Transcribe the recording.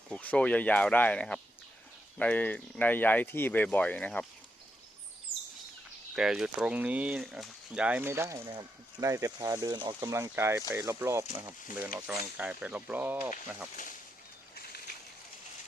ผูกโซ่ยาวๆได้นะครับ ได้ย้ายที่บ่อยๆนะครับ แต่อยู่ตรงนี้ย้ายไม่ได้นะครับ ได้แต่พาเดินออกกำลังกายไปรอบๆนะครับ เดินออกกำลังกายไปรอบๆนะครับ